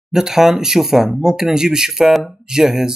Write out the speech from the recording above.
نطحن الشوفان، ممكن نجيب الشوفان جاهز.